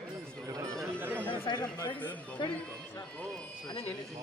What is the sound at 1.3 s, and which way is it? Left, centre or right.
Chatter, left.